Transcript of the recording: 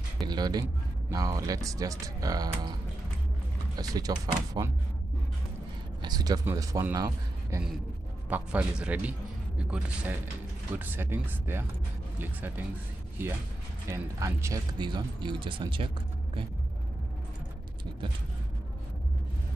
Loading. Now let's just switch off our phone. I switch off the phone now, and pak file is ready. We go to settings there, click settings here and uncheck this one. You just uncheck, okay, like that.